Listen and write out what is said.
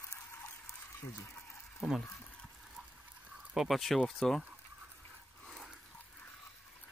Siedzi. Pomalutku. Popatrz się, łowco.